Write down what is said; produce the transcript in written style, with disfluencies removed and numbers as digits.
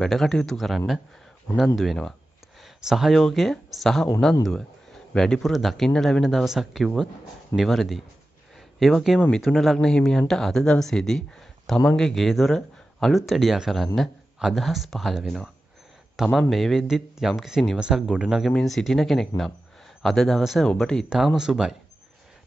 වැඩ කටයුතු කරන්න උනන්දු වෙනවා. සහයෝගය සහ උනන්දුව වැඩිපුර දකින්න ලැබෙන දවසක් කිව්වොත් නිවැරදියි. ඒ වගේම මිථුන ලග්න හිමියන්ට අද දවසේදී තමන්ගේ ගේ දොර අලුත් වැඩියා කරන්න අදහස් පහළ වෙනවා. තමන් මේ වෙද්දිත් යම්කිසි නිවසක් ගොඩනගමින් සිටින කෙනෙක් නම් අද දවස ඔබට ඉතාම සුබයි.